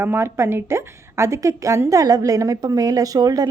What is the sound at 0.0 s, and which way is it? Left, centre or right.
A woman's voice, right.